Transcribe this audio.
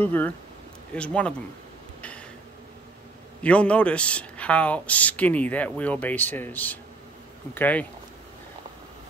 Cougar is one of them. You'll notice how skinny that wheelbase is, okay?